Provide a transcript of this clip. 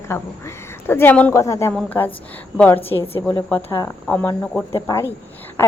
খাবো। তো যেমন কথা তেমন কাজ, বর চেয়েছে বলে কথা অমান্য করতে পারি? আর।